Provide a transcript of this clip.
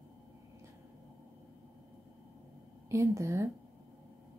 Endi.